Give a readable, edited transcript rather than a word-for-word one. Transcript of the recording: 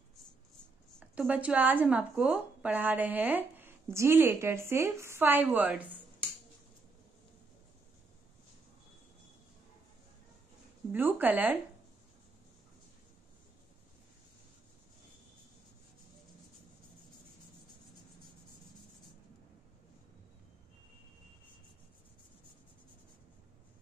तो बच्चों, आज हम आपको पढ़ा रहे हैं जी लेटर से 5 words. Blue colour,